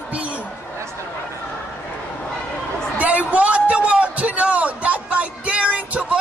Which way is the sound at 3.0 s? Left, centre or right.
Right.